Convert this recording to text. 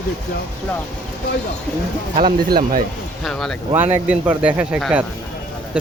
সালাম দিছিলাম ভাই। হ্যাঁ, ওয়ালাইকুম। অনেকদিন পর দেখা সাক্ষাৎ। তো।